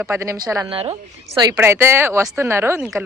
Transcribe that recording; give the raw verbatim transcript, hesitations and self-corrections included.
పది నిమిషాలు అన్నారు. సో ఇప్పుడైతే వస్తున్నారు ఇంకా.